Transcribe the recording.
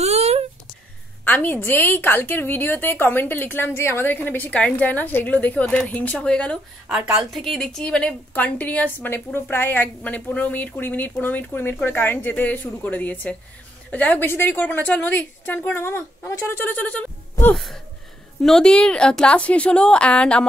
আমি যেই কালকের ভিডিওতে কমেন্টে লিখলাম যে আমাদের এখানে বেশি কারেন্ট যায় না, সেগুলো দেখে ওদের হিংসা হয়ে গেল। আর কাল থেকেই দেখছি মানে কন্টিনিউয়াস, মানে পুরো প্রায় এক মানে 15 minute 20 minute 15 minute 20 minute করে কারেন্ট যেতে শুরু করে দিয়েছে। যাই হোক, বেশি দেরি করবো না, চল নদী চান করো না মামা, মামা চলো চলো চলো চলো। উফ, নদীর ক্লাস শেষ হলো অ্যান্ড।